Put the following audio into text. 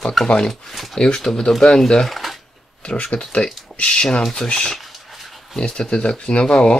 Opakowaniu. Ja już to wydobędę. Troszkę tutaj się nam coś niestety zaklinowało.